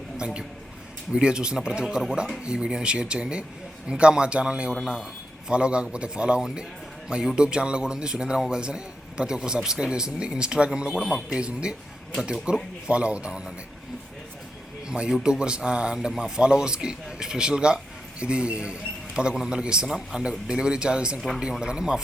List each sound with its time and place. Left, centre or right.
0.2 s a man's voice: centre
2.4 s a man's voice: centre
14.8 s a man's voice: centre